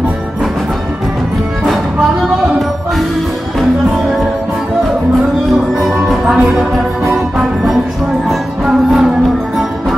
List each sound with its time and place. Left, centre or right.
5.9 s music: centre